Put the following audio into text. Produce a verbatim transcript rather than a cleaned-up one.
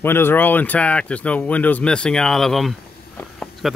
Windows are all intact. There's no windows missing out of them. It's got the